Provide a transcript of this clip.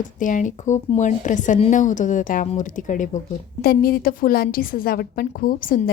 होते आणि खूप मन प्रसन्न होत होतं त्या मूर्तीकडे बघून. त्यांनी तिथं फुलांची सजावट पण खूप सुंदर.